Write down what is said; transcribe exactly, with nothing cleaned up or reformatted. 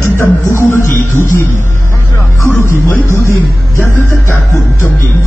Trung tâm của khu đô thị Thủ Thiêm. Khu đô thị mới Thủ Thiêm giáp với tất cả quận trọng điểm.